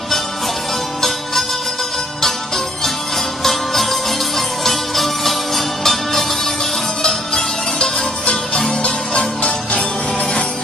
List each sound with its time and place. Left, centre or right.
2.2 s music: centre
7.0 s music: left
9.4 s music: left